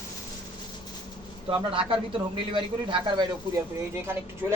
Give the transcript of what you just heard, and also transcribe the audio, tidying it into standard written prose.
তো আমরা ঢাকার ভিতর হোম ডেলিভারি করি, ঢাকার বাইরেও কুরিয়ার করি। এই যে এখানে একটু চলে।